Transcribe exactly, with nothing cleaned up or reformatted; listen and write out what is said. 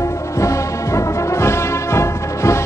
(no speech)